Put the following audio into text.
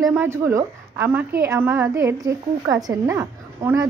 মাছগুলো আমাদের যে কুক আছেন না, ওনার।